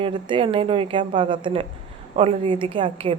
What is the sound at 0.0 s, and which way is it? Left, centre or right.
A woman's voice, centre.